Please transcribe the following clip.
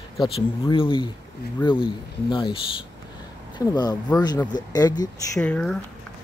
Got some really, really nice kind of a version of the egg chair.